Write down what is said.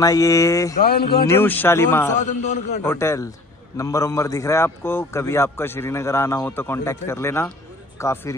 ना ये new Shalimar hotel, number वंबर दिख रहा है आपको। कभी आपका श्रीनगर आना हो तो कांटेक्ट कर लेना, काफ़ी।